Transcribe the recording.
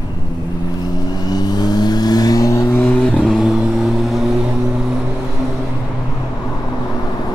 (no speech)